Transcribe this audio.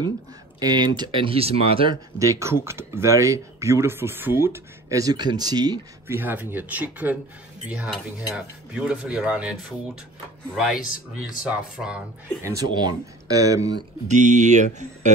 And his mother, they cooked very beautiful food. As you can see, we having here chicken, we having here beautiful Iranian food, rice, real saffron, and so on. The